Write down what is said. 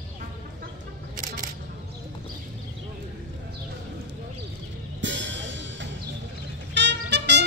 (no speech)